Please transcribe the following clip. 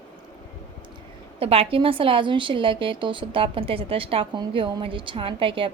तर बाकी मसाला अजून शिल्लक आहे, तो सुद्धा आपण त्याच्यातच टाकून घेऊ, म्हणजे छानपैकी.